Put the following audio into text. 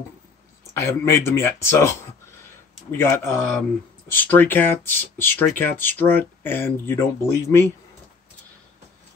I haven't made them yet, so we got Stray Cats, Stray Cat Strut, and You Don't Believe Me.